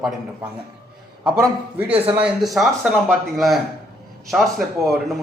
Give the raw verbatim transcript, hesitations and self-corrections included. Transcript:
பாடின்னு இருப்பாங்க. அப்புறம் வீடியோஸ் எல்லாம் எந்த ஷார்ட்ஸ் எல்லாம் பார்த்தீங்களா? ஷார்ட்ஸில் இப்போது ரெண்டு மூணு.